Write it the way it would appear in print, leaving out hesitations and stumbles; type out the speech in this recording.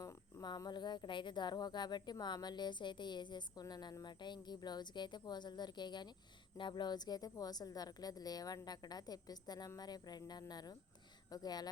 మామూలుగా ఇక్కడైతే దొరకవు కాబట్టి మామూలు లేస్ అయితే వేసేసుకున్నాను అనమాట. ఇంక ఈ బ్లౌజ్కి అయితే పూసలు దొరికాయి కానీ నా బ్లౌజ్కి అయితే పూసలు దొరకలేదు, లేవండి అక్కడ. తెప్పిస్తానమ్మా రేపు రండి అన్నారు. ఒకవేళ.